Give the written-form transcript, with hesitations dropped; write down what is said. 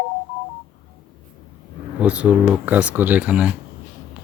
প্রচুর লোক কাজ করে এখানে।